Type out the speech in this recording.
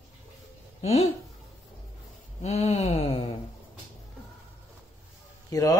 Kiran.